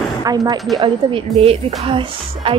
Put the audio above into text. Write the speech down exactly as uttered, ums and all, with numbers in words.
I might be a little bit late because I